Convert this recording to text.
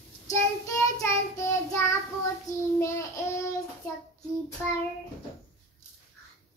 चलते चलते जा पहुंची मैं एक चक्की पर।